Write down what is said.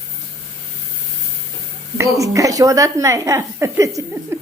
काय शोधत नाही.